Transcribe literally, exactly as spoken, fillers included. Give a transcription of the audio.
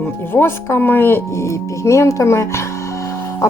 І восками, і пігментами. А